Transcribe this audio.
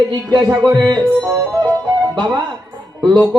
জিজ্ঞাসা করে, বাবা লোক।